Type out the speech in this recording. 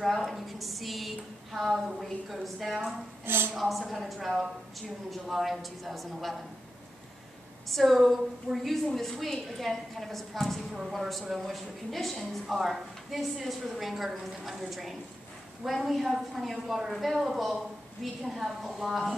Drought, and you can see how the weight goes down. And then we also had a drought June and July of 2011. So we're using this weight, again, kind of as a proxy for what our soil moisture conditions are. This is for the rain garden with an underdrain. When we have plenty of water available, we can have a lot of